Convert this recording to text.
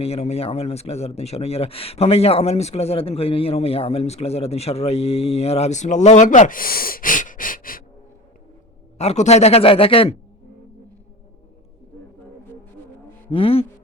ইয়ারা ওয়া মান ইয়া'মাল মিসকালা যাররাতিন শাররান ইয়ারা ফামান ইয়া'মাল মিসকালা যাররাতিন খায়রান ইয়ারা ওয়া মান ইয়া'মাল মিসকালা যাররাতিন শাররান ইয়ারা। বিসমিল্লাহ, আল্লাহু আকবার। আর কোথায় দেখা যায় দেখেন? হুম।